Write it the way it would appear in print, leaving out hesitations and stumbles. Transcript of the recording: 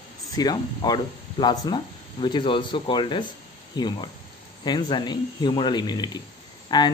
Serum or plasma, which is also called as humor. Hence the name humoral immunity. And